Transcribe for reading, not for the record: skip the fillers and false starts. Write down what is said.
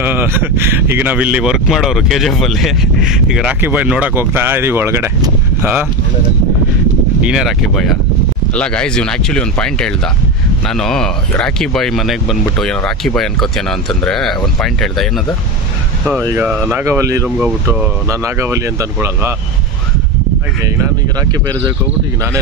ಈಗ ನಾವಿಲ್ಲಿ ವರ್ಕ್ ಮಾಡೋರು KGF ಅಲ್ಲಿ. ಈಗ ರಾಕಿ ಭಾಯ್ ನೋಡಕ್ಕೆ ಹೋಗ್ತಾ ಇದೀವಿ ಒಳಗಡೆ. ಹಾಂ, ನೀನೇ ರಾಕಿ ಬಾಯ? ಅಲ್ಲ ಗಾಯ್ಸ್, ಇವನು ಆ್ಯಕ್ಚುಲಿ ಒಂದು ಪಾಯಿಂಟ್ ಹೇಳ್ದ. ನಾನು ರಾಕಿ ಭಾಯ್ ಮನೆಗೆ ಬಂದ್ಬಿಟ್ಟು ಏನೋ ರಾಕಿ ಭಾಯ್ ಅನ್ಕೋತೇನೋ ಅಂತಂದರೆ ಒಂದು ಪಾಯಿಂಟ್ ಹೇಳ್ದ. ಏನದು? ಈಗ ನಾಗವಲ್ಲಿ ರೂಮ್ಗೆ ಹೋಗ್ಬಿಟ್ಟು ನಾನು ನಾಗವಲ್ಲಿ ಅಂತ ಅನ್ಕೊಳಲ್ವಾ, ಹಾಗೆ ನಾನು ಈಗ ರಾಕಿ ಭಾಯ್ ರಜಕ್ಕೆ ಹೋಗ್ಬಿಟ್ಟು ಈಗ ನಾನೇ.